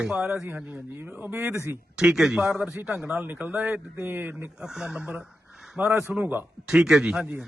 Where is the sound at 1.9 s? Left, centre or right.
Centre.